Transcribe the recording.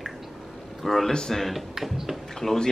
Girl, listen. Close your